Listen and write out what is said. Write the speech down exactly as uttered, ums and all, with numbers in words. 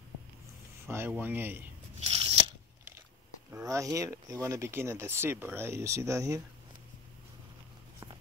five one eight. Right here, you wanna begin at the zip, right? You see that here?